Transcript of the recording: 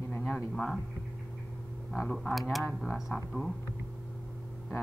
Nilainya 5, lalu A-nya adalah 1, dan